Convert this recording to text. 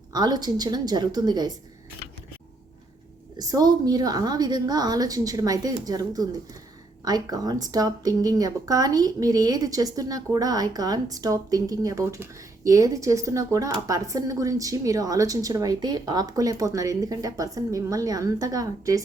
ఆలోచించడం జరుగుతుంది guys. So మీరు ఆ విధంగా ఆలోచించడం అయితే జరుగుతుంది. I can't stop thinking about, కానీ మీరు ఏది చేస్తున్నా కూడా I can't stop thinking about you. ఏది చేస్తున్నా కూడా ఆ పర్సన్ గురించి మీరు ఆలోచించడం అయితే ఆపుకోలేకపోతున్నారు. ఎందుకంటే ఆ పర్సన్ మిమ్మల్ని అంతగా హర్ట్ చేసి.